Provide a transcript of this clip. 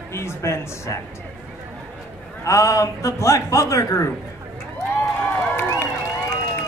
He's been sacked. The Black Butler Group.